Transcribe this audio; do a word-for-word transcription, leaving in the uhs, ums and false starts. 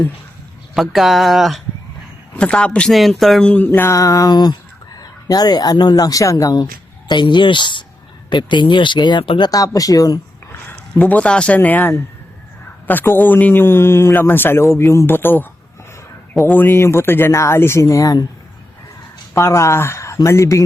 Pagka natapos na yung term ng, nyari, ano lang siya hanggang ten years, fifteen years, ganyan. Pag natapos yun, bubutasan na yan. Tapos kukunin yung laman sa loob, yung buto. Kukunin yung buto dyan, aalisin na yan. Para malibing.